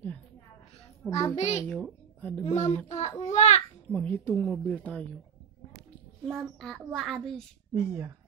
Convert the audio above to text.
Ya, mobil Tayo ada banyak. Menghitung mobil Tayo. Mam, habis. Iya.